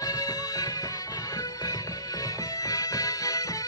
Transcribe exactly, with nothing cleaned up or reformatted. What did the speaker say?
(no speech)